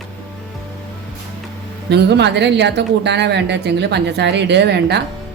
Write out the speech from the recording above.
നിങ്ങൾക്ക് മധുരം ഇല്ലാത്ത കൂട്ടാനാണ് വേണ്ടത് വെച്ചെങ്കിൽ പഞ്ചസാര ഇടുക വേണ്ട.